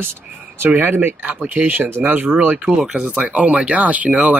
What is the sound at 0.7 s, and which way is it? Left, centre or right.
Speech, right.